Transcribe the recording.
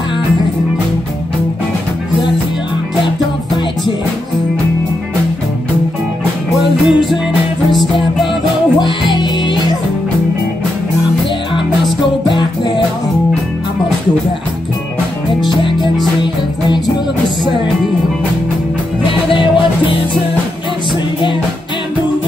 The I kept on fighting. We're losing every step of the way. I must go back there. I must go back and check and see if things were the same. Yeah, they were dancing and singing and moving.